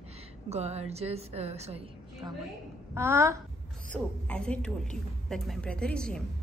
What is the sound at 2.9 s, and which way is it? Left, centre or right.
Speech, centre.